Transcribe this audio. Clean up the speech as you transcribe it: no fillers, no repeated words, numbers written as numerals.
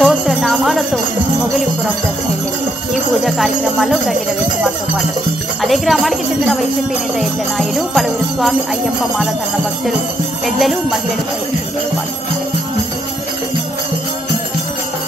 స్తోత్ర నామాలతో మొగలిపురం దద్దరిల్లింది. ఈ పూజా కార్యక్రమాల్లో గండి రవికుమార్తో పాటు అదే గ్రామానికి చెందిన వైసీపీ నేత ఎడ్ల నాయుడు, పలువురు స్వామి అయ్యప్ప మాలధారణ భక్తులు, పెద్దలు, మహిళలు అధిక సంఖ్యలో పాల్గొన్నారు.